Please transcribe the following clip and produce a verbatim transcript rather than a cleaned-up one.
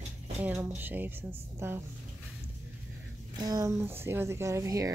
Animal shapes and stuff. Um, let's see what they got over here.